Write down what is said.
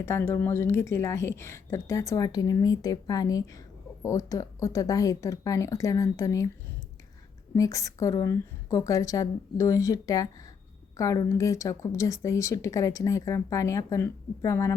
तांदूळ मोजून घेतलेला आहे. तर त्याच वाटीने मी ते पाणी ओतत आहे. तर पाणी ओतल्यानंतर मिक्स करून कुकरच्या 2 शिट्ट्या काढून घ्यायच्या. खूप जास्त ही शिट्टी करायची नाही, कारण पाणी आपण प्रमाणा.